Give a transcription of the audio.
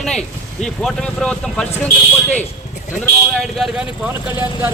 ఈ కూటమి ప్రభుత్వం పరిష్కరించకపోతే చంద్రబాబు నాయుడు గారు కానీ పవన్ కళ్యాణ్ గారు.